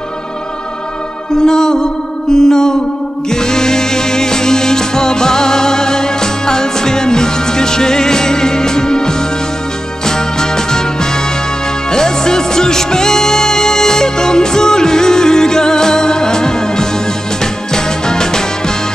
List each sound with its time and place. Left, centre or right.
1.4 s music: centre